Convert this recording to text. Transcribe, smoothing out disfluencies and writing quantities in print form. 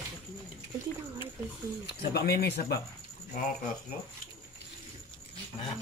Hindi na nga, Sapak, Mimi, sapak. Mga presyo.